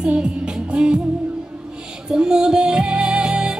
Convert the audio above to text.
所以无关，怎么办？